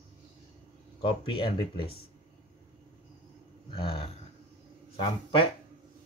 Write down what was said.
Copy and replace. Nah, sampai.